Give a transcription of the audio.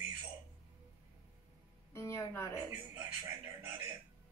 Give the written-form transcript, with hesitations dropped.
Evil. And you're not it. You, my friend, are not it.